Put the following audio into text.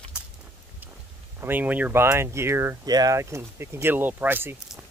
I mean, when you're buying gear, yeah, it can get a little pricey.